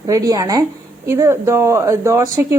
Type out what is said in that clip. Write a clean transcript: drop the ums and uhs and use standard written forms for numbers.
റെഡിയാണ്. ഇത് ദോശയ്ക്ക്.